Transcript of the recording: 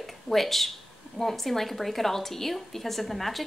Which won't seem like a break at all to you because of the magic.